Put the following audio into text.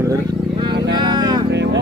Lur.